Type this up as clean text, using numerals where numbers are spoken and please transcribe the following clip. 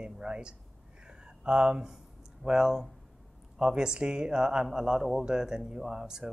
Right? Well, obviously, I'm a lot older than you are, so.